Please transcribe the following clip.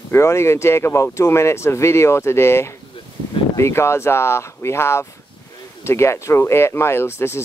We're only going to take about 2 minutes of video today because we have to get through 8 miles. This is